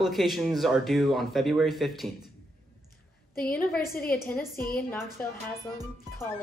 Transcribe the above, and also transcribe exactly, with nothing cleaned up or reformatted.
Applications are due on February fifteenth. The University of Tennessee, Knoxville Haslam College.